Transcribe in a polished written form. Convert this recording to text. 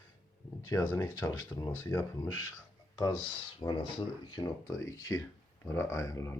Cihazın ilk çalıştırması yapılmış. Gaz vanası 2.2 bara ayarlanmış.